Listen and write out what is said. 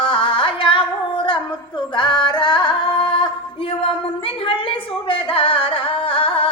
ಯಾವೂರ ಮುತ್ತುಗಾರ, ಇವ ಮುಂದಿನ ಹಳ್ಳಿ ಸುಬೇದಾರ.